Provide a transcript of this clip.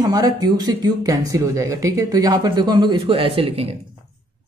हमारा क्यूब से cube cancel हो जाएगा, ठीक है। तो यहाँ पर देखो हम लोग इसको ऐसे लिखेंगे।